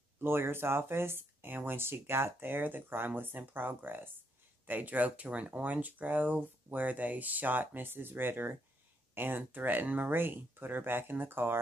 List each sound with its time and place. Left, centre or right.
0.2 s speech: right